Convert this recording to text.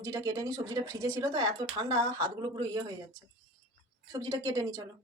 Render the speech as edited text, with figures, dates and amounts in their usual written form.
সবজিটা কেটে নিই, সবজিটা ফ্রিজে ছিল তো এত ঠান্ডা, হাতগুলো পুরো ইয়ে হয়ে যাচ্ছে। সবজিটা কেটে নিই চলো।